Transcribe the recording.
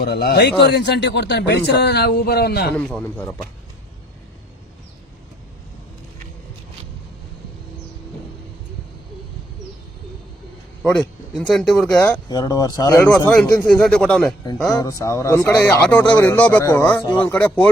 Bike ಅವ್ರಿಗೆ incentive ಕೊಡ್ತಾನೆ, ಬೆಳೆಸಿರೋ ನಾವು ಊಬರ್ ಅವ್ರನ್ನ. ಒಂದ್ ನಿಮಿಷ, ಒಂದ್ ನಿಮಿಷ ಇರಪ್ಪ. ನೋಡಿ, ಇನ್ಸೆಂಟಿವ್ಗೆ 2,500. 2,500 ಇನ್ಸೆಂಟಿವ್ ಕೊಟ್ಟವನೆ. 800, 1000, ಒಂದ್ ಕಡೆ ಆಟೋ ಡ್ರೈವರ್ ಎಲ್ಲೋಗ್ಬೇಕು, ಒಂದ್ ಕಡೆ.